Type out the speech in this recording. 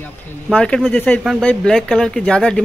Market में जैसा इरफान भाई ब्लैक कलर की ज़्यादा।